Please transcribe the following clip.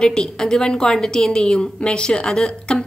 Given quantity എന്ത് ചെയ്യും? Measure അത്.